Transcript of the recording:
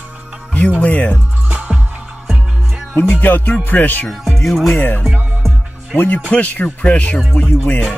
you win. When you go through pressure, you win. When you push through pressure, you win.